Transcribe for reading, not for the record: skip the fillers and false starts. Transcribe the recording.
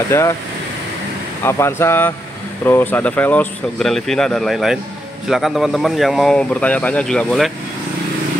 Ada Avanza, terus ada Veloz, Grand Livina dan lain-lain. Silakan teman-teman yang mau bertanya-tanya juga boleh.